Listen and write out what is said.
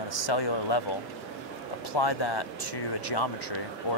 On a cellular level, apply that to a geometry or